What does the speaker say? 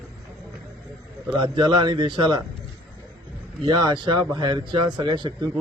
राज्याला आणि देशाला या अशा बाहेरच्या सगळ्या शक्तींकडून.